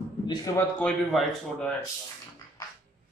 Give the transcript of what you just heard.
इसके बाद कोई भी white soda add कर।